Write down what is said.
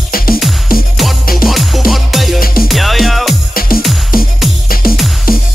Yo, yo.